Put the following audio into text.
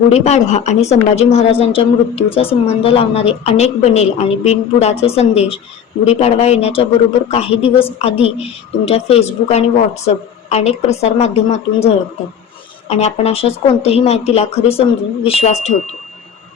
गुढीपाडवा आणि संभाजी महाराजांच्या मृत्यूचा संबंध लावणारे अनेक बनेल आणि बिनबुडाचे संदेश गुढीपाडवा येण्याच्या बरोबर काही दिवस आधी तुमच्या फेसबुक आणि व्हॉट्सअप अनेक प्रसारमाध्यमातून झळकतात आणि आपण अशाच कोणत्याही माहितीला खरी समजून विश्वास ठेवतो.